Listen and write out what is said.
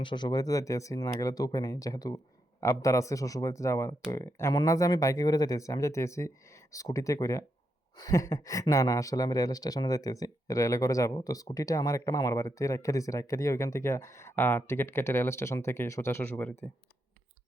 শ্বশুরবাড়িতে যাইতেছি, না গেলে তো উপায় নেই, যেহেতু আবদার আছে শ্বশুরবাড়িতে যাওয়ার। তো এমন না যে আমি বাইকে করে যাইতেছি, আমি যাইতেছি স্কুটিতে করে। না না, আসলে আমি রেল স্টেশনে যাইতেছি, রেলে করে যাব। তো স্কুটিটা আমার একটা মামার বাড়িতে রেখে দিয়েছি, রেখে দিয়ে ওইখান থেকে টিকিট কেটে রেল স্টেশন থেকে সোজা শ্বশুরবাড়িতে।